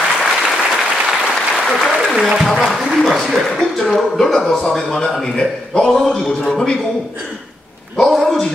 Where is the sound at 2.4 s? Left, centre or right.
Centre.